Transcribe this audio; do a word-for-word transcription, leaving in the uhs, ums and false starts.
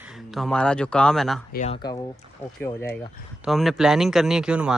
तो हमारा जो काम है ना यहाँ का, वो ओके हो जाएगा। तो हमने प्लानिंग करनी है, क्यों?